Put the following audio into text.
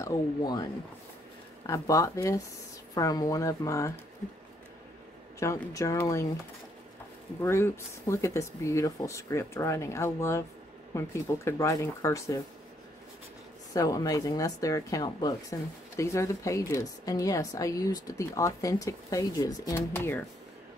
01. I bought this from one of my junk journaling groups. Look at this beautiful script writing. I love when people could write in cursive. So amazing. That's their account books, and these are the pages. And yes, I used the authentic pages in here.